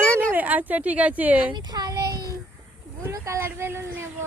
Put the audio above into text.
নেবে? আচ্ছা ঠিক আছে। আমি তাহলে এই blue colour balloon নেব।